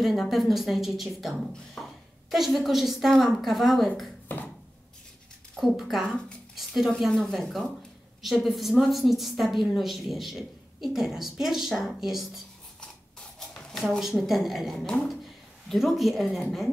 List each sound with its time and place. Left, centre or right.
0.0 s a woman's voice: centre
1.8 s a sound: centre
2.3 s a woman's voice: centre
4.3 s a sound: left
5.6 s a woman's voice: centre
6.0 s speech: centre
6.5 s a sound: centre
7.0 s a woman's voice: centre
13.4 s a woman's voice: centre